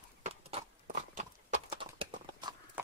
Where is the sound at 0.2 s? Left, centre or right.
Right.